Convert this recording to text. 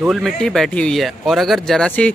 धूल मिट्टी बैठी हुई है। और अगर जरा सी